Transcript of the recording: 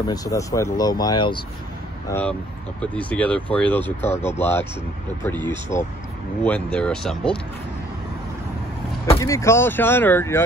So that's why the low miles. I'll put these together for you. Those are Cargoblocks, and they're pretty useful when they're assembled. But give me a call, Sean, or you know,